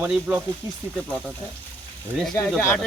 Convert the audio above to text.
আমার এই ব্লকে কিস্তিতে প্লট আছে, রেজিস্ট্রিতে প্লট।